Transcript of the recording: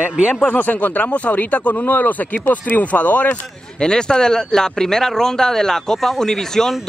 Bien, pues nos encontramos ahorita con uno de los equipos triunfadores en esta de la primera ronda de la Copa Univisión.